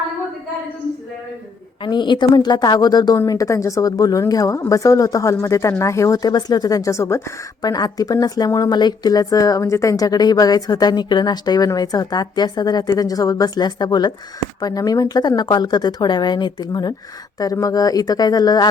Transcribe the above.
आणि इथं म्हटलं तर अगोदर 2 मिनटं त्यांच्यासोबत बोलवून घ्यावं. बसवलं होतं हॉलमध्ये त्यांना, हे होते, बसले होते त्यांच्यासोबत. पण आत्ती पण नसल्यामुळं मला एकटीलाच म्हणजे त्यांच्याकडेही बघायचं होतं आणि इकडं नाश्ताही बनवायचा होता. आत्ती असता तर आत्ती त्यांच्यासोबत बसले असता बोलत, पण मी म्हटलं त्यांना कॉल करते, थोड्या वेळाने येतील म्हणून. तर मग इथं काय झालं.